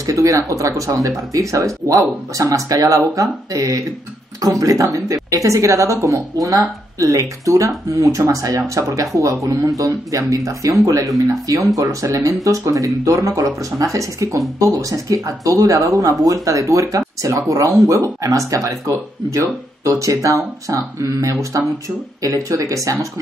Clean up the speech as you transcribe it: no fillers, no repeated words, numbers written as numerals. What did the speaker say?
Que tuvieran otra cosa donde partir, ¿sabes? ¡Wow! O sea, me has callado la boca completamente. Este sí que le ha dado como una lectura mucho más allá, o sea, porque ha jugado con un montón de ambientación, con la iluminación, con los elementos, con el entorno, con los personajes, es que con todo, o sea, es que a todo le ha dado una vuelta de tuerca, se lo ha currado un huevo. Además que aparezco yo, tochetao, o sea, me gusta mucho el hecho de que seamos como